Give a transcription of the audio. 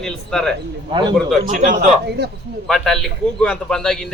ನಿಲ್ಲಿಸ್ತಾರೆ ಒಬ್ರದ್ದು ಚಿನ್ನದ್ದು. But ಅಲ್ಲಿ ಕೂಗು ಅಂತ ಬಂದಾಗ ಹಿಂದೆ.